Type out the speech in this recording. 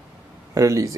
Release.